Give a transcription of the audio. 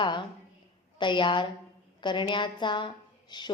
तयार करण्याचा.